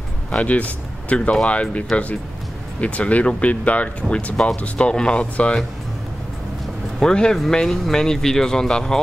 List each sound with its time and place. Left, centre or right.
0.3 s speech: left
7.0 s speech: centre